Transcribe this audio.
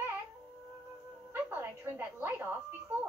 Red. I thought I turned that light off before.